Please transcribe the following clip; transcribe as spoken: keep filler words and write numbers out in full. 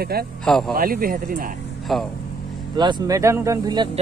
हाँ हाँ। पाली बेहतरीन है। हाँ। प्लस मैडन उडन भी।